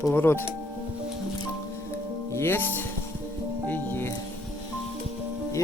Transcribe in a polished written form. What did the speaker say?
Поворот есть і є.